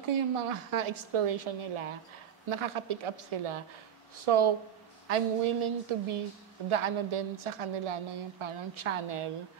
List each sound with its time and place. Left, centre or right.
0.5 s a woman's voice: right
2.5 s a woman's voice: right
6.7 s a woman's voice: right